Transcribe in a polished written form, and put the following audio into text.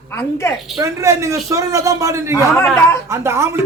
அங்க. பெண்களே நீங்க சொருனா தான் பாடுறீங்க. ஆமாண்டா. அந்த ஆம்பளை.